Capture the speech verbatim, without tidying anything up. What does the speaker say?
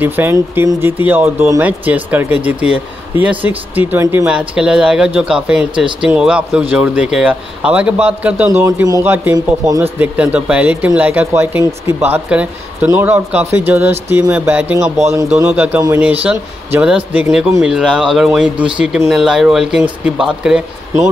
Defend team जीती है और दो मैच चेस करके जीती है। ये six T twenty match खेला जाएगा जो काफ़ी इंटरेस्टिंग होगा, आप लोग जरूर देखेगा। अब आगे बात करते हैं दोनों टीमों का टीम परफॉर्मेंस देखते हैं। तो पहली टीम लाइका क्वाई किंग्स की बात करें तो नो डाउट काफ़ी ज़बरदस्त टीम है, बैटिंग और बॉलिंग दोनों का कॉम्बिनेशन ज़बरदस्त देखने को मिल रहा है। अगर वहीं दूसरी टीम नेल्लाई रॉयल किंग्स की बात करें, नो।